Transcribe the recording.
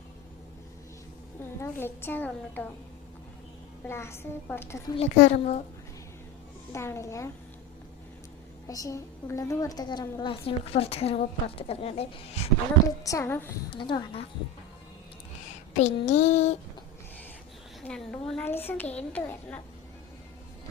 എന്തോ ഗ്ലിച്ചാ തോന്നുന്നു കേട്ടോ. ഗ്ലാസ് പുറത്തുനിന്നുള്ള കയറുമ്പോൾ ഇതാവണില്ല, പക്ഷെ ഉള്ളിൽ നിന്ന് പുറത്ത് കയറുമ്പോൾ, ഗ്ലാസ്സിനുള്ളിൽ പുറത്ത് കയറുമ്പോൾ പുറത്ത് കയറുന്നുണ്ട്. അത് ഗ്ലിച്ചാണ്, അത് വേണ്ട. പിന്നെ 2-3-4 ദിവസം കഴിഞ്ഞിട്ട് വരണം.